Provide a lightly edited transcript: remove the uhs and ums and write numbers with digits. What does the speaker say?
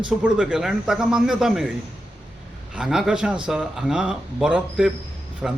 सुपूर्द केलें आनी ताका मान्यता मेळ्ळी. हांगा कशें आसा, हांगा बरोच तेंप.